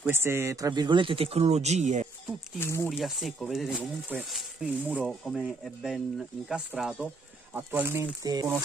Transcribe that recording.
Queste, tra virgolette, tecnologie. Tutti i muri a secco, vedete comunque il muro come è ben incastrato. Attualmente.